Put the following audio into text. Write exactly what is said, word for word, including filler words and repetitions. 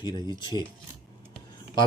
રહી છે.